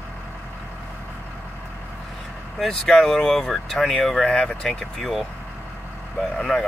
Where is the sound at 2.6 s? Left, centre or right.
Centre.